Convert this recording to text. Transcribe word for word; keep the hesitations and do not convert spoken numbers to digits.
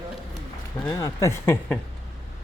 É, até.